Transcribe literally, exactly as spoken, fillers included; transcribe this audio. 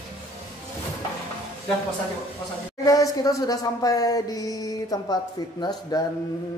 Udah, pos aja, pos aja. Oke guys, kita sudah sampai di tempat fitness dan.